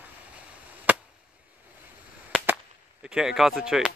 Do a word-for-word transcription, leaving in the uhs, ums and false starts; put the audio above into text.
I can't concentrate.